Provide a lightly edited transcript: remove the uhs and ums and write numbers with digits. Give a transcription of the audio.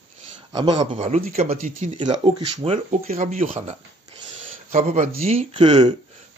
Amar Papa, Lodika Matitin et la Oke Shmuel, Oke Rabbi Yochanan. Rav Papa dit que